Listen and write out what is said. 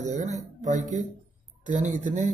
जाएगा ना पाई के, तो यानी इतने।